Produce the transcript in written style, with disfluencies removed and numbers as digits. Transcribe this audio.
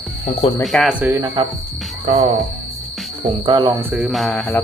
บางคนไม่กล้าซื้อนะครับ ก็ ผมก็ลองซื้อมาแล้ว